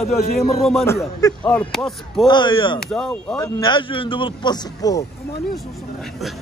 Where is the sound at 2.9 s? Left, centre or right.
Centre.